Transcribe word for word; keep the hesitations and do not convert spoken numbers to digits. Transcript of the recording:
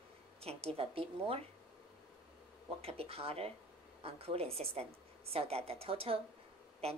Can give a bit more, work a bit harder on cooling system so that the total.